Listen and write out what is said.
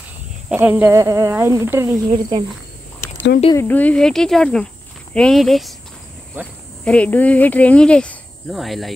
And I literally hate them. Do you hate it or no? Rainy days? What? Do you hate rainy days? No, I like.